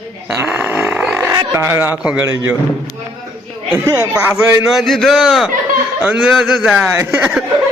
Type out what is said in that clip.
તાર આંખો ગળી ગયો, પાછો ન દીધો. અંજુ જાય.